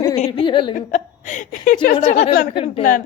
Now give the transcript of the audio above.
వీడియోలు చూడాలనుకుంటున్నాను.